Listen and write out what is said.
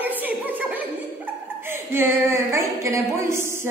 Küsimus oli. Väikene poiss.